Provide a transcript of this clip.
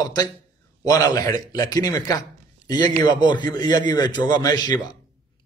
Qabtay waana la xidhay, laakiin imika iyagiiba boorkiiba iyagiibaa jooga meeshiiba.